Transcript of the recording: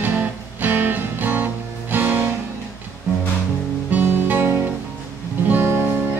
(no speech)